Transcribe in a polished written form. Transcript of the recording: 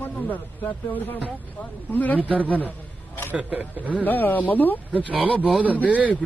మీ తరఫున మధు చాలా బాగుంది. అంటే.